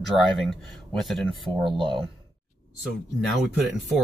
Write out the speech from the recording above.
Driving with it in 4 low. So now we put it in 4.